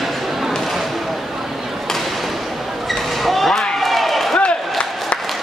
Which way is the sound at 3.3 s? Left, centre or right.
Centre.